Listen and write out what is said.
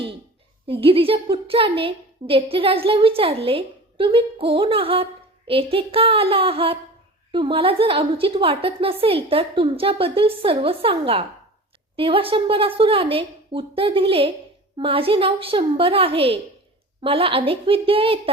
गिरिजापुत्राने दैत्यराजला विचारले, तुम्ही कोण आहात? येथे का आला आहात? तुम्हाला जर अनुचित वाटत नसेल तर तुमच्याबद्दल सर्व सांगा. तेव्हा शंबरासुराने उत्तर दिले, माझे नाव शंबर आहे. मला अनेक विद्या येतात.